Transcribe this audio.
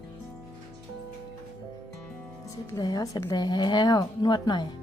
เสร็จแล้วเสร็จแล้วนวดหน่อย